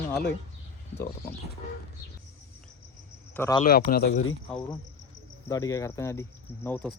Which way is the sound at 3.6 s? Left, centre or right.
Left.